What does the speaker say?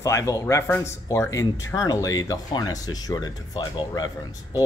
5-volt reference, or internally the harness is shorted to 5-volt reference.